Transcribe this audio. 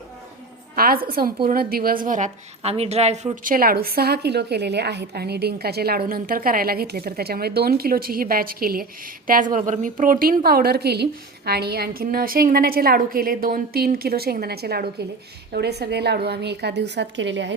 आज संपूर्ण दिवसभरात आम्ही ड्रायफ्रूटचे लाडू 6 किलो केलेले आहेत आणि डिंकाचे लाडू नंतर करायला घेतले, तर त्याच्यामुळे 2 किलोची ही बॅच केली आहे. त्याचबरोबर मी प्रोटीन पावडर केली आणि आणखीन शेंगदाण्याचे लाडू केले, 2-3 किलो शेंगदाण्याचे लाडू केले. एवढे सगळे लाडू आम्ही एका दिवसात केलेले आहेत.